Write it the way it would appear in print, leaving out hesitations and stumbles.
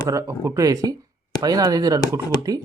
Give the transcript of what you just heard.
ఒక కుట్టు వేసి పైన అనేది 2 కుట్లు కుట్టి.